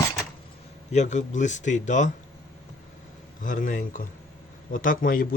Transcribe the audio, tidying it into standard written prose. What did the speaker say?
Як блистить, да? Гарненько. Отак має бути.